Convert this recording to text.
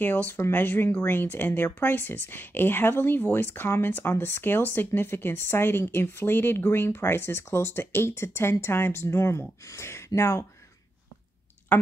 Scales for measuring grains and their prices. A heavily voiced comments on the scale's significance, citing inflated grain prices close to 8 to 10 times normal. Now, I'm